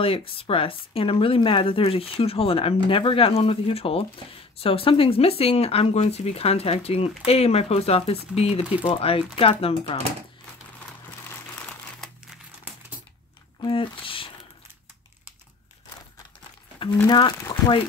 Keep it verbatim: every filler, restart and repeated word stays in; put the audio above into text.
AliExpress, and I'm really mad that there's a huge hole in it. I've never gotten one with a huge hole. So something's missing. I'm going to be contacting A, my post office, B, the people I got them from. Which I'm not quite